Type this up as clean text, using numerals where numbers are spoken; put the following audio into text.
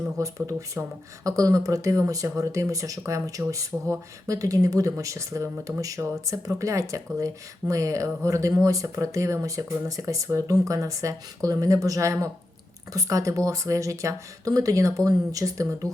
Господу у всьому. А коли ми противимося, гордимося, шукаємо чогось свого, ми тоді не будемо щасливими, тому що це прокляття, коли ми гордимося, противимося, коли в нас якась своя думка на все, коли ми не бажаємо пускати Бога в своє життя, то ми тоді наповнені чистими духами.